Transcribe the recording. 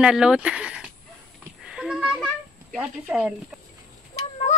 Nalot. Si Ate Sel.